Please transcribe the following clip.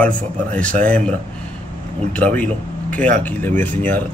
Alfa para esa hembra ultravilo, que aquí le voy a enseñar.